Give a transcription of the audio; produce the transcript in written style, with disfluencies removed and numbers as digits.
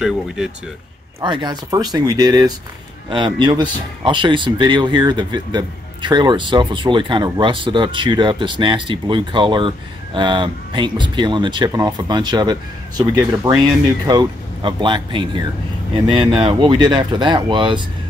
Show you what we did to it. All right, guys, the first thing we did is, you know this, I'll show you some video here. The trailer itself was really kind of rusted up, chewed up, this nasty blue color. Paint was peeling and chipping off a bunch of it. So we gave it a brand new coat of black paint here. And then what we did after that was